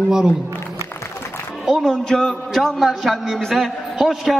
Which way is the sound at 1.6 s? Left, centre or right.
Centre.